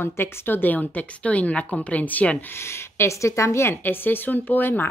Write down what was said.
Contexto de un texto en una comprensión. Este también, ese es un poema.